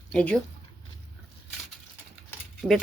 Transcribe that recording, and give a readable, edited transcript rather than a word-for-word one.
এই যে।